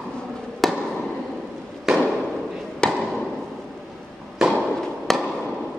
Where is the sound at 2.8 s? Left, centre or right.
Centre.